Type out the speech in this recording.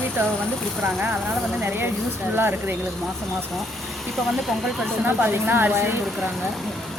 வந்து கொடுக்குறாங்க. அதனால் வந்து நிறைய யூஸ்ஃபுல்லாக இருக்குது எங்களுக்கு மாதம் மாதம். இப்போ வந்து பொங்கல் பரிசுனா பார்த்தீங்கன்னா அரிசி கொடுக்குறாங்க.